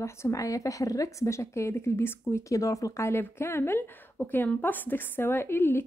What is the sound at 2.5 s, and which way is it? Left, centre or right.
Speech, left.